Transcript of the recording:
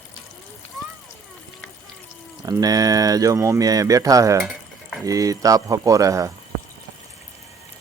અને જો મમ્મી અહીંયા બેઠા છે, એ તાપ હકોરે છે.